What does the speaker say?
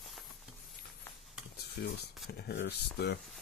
It feels, here's the